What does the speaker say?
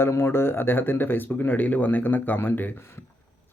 ആലുംമൂട് അദ്ദേഹത്തിന്റെ ഫേസ്ബുക്കിന്റെ അടിയിൽ വന്നേക്കുന്ന കമൻറ്റ്.